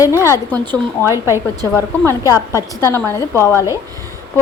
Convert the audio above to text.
అది కొంచెం ఆయిల్ పైకి వచ్చే వరకు మనకి ఆ పచ్చితనం అనేది పోవాలి.